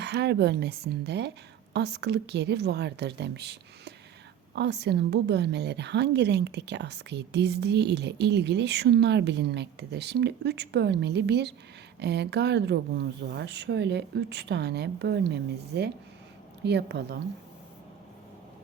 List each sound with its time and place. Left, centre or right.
0.0 s a woman's voice: right